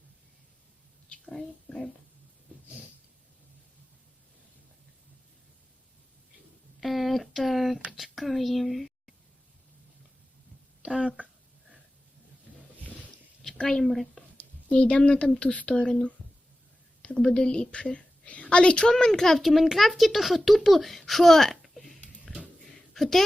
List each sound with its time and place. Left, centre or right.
1.3 s whispering: centre
6.7 s a sound: centre
13.6 s a woman's voice: left
13.8 s speech: centre
14.7 s a woman's voice: left
17.0 s a sound: left
18.5 s a woman's voice: left
19.4 s a child's voice: centre
22.3 s a sound: centre